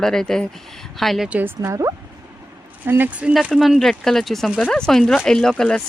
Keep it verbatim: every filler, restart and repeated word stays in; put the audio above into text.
అయితే హైలైట్ చేస్తున్నారు. And next ఇందాక మనం రెడ్ కలర్ చూసాం కదా, సో ఇందులో ఎల్లో కలర్.